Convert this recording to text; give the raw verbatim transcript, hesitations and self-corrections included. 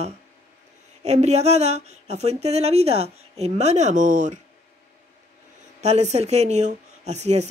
Embriagada, la fuente de la vida emana amor. Tal es el genio, así es.